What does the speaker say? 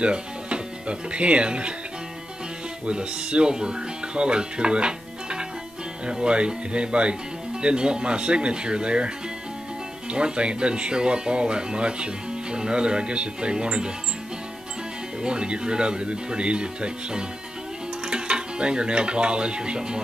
A pen with a silver color to it. That way, if anybody didn't want my signature there, one thing, it doesn't show up all that much, and for another, I guess if they wanted to get rid of it, it'd be pretty easy to take some fingernail polish or something.